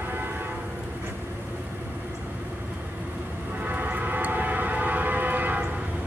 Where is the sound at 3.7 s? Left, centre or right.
Right.